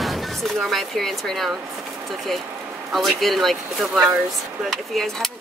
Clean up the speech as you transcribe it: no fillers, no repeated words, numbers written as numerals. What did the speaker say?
Just ignore my appearance right now. It's okay. I'll look good in like a couple hours. But if you guys haven't